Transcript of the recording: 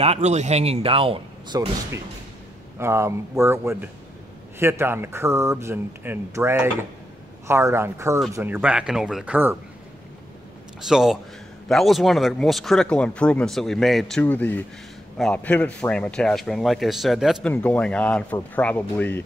Not really hanging down, so to speak, where it would hit on the curbs and drag hard on curbs when you're backing over the curb. So that was one of the most critical improvements that we made to the pivot frame attachment. Like I said, that's been going on for probably